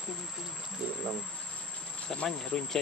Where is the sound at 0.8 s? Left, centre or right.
Right.